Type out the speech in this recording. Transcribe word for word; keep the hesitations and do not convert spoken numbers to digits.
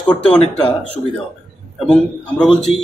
করতে অনেকটা সুবিধা হবে। এবং আমরা বলছি।